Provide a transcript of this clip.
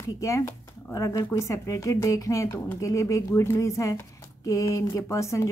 ठीक है। और अगर कोई सेपरेटेड देख रहे हैं तो उनके लिए भी एक गुड न्यूज़ है कि इनके पर्सन।